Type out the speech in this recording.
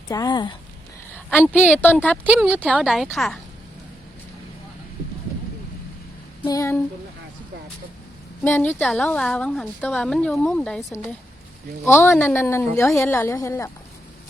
จ้า อันพี่ต้นทับทิมอยู่แถวใดค่ะ แมน ต้นละ50 บาทครับ แมนอยู่จ้าแล้วว่าวังหันแต่ว่ามันอยู่มุมใดสันเด้ อ๋อนั่นนั่นนั่นเดี๋ยวเห็นแล้วเดี๋ยวเห็นแล้ว